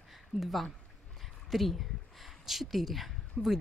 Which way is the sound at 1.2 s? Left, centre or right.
Centre.